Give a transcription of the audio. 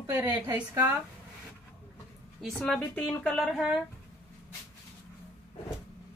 रुपये रेट है इसका। इसमें भी 3 कलर हैं।